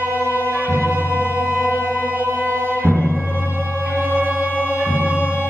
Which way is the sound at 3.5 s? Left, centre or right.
Right.